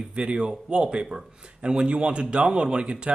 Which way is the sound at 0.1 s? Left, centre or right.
Right.